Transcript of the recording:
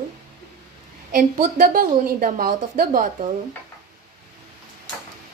And put the balloon in the mouth of the bottle.